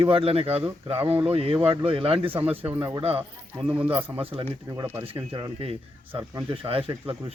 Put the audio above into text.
ఈ వార్డులోనే కాదు, గ్రామంలో ఏ వార్డులో ఎలాంటి సమస్య ఉన్నా కూడా ముందు ముందు ఆ సమస్యలన్నింటినీ కూడా పరిష్కరించడానికి సర్పంచ్ శాయశక్తుల కృషి.